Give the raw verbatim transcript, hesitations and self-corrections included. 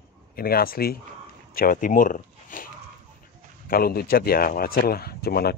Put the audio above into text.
Ini asli Jawa Timur. Kalau untuk cat ya wajar lah, cuman.